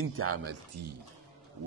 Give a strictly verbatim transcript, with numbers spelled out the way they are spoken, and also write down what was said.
انت عملتيه.